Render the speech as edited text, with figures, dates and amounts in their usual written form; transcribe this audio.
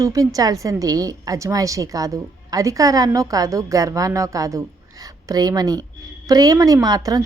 చూపించాల్సింది అజమాయిషీ కాదు, అధికారాన్నో కాదు, గర్వాన్నో కాదు, ప్రేమని. ప్రేమని మాత్రం.